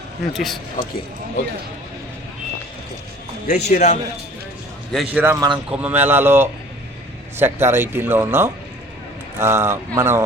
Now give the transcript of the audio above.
Okay okay. జై శ్రీరామ్, జై శ్రీరామ్. మనం కుంభమేళాలో సెక్టార్ 18లో ఉన్నాం. మనం.